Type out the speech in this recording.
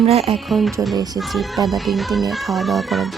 আমরা এখন চলে এসেছি প্যাদা পেন্টিংয়ে খাওয়া দাওয়া করার।